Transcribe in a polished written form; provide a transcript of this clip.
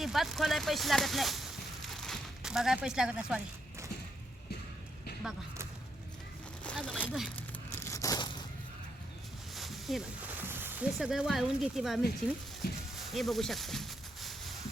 अजिबात खोलाय पैसे लागत नाही, बघाय पैसे लागत नाही, सॉरी. बघा, अगं बाई गं. हे बघा, हे सगळं वाळवून घेते बा मिरची मी. हे बघू शकता.